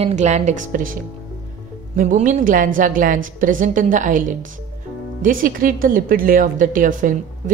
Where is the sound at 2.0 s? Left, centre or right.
Right.